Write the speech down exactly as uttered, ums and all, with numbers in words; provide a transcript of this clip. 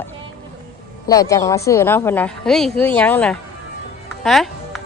แล้วจังมาซื้อเนาะเพิ่นนะเฮ้ยคือหยังน่ะ ฮะ